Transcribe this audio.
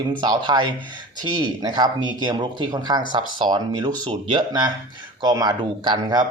มสาวไทยที่นะครับมีเกมรุกที่ค่อนข้างซับซ้อนมีลูกสูตรเยอะนะ ก็มาดูกันครับ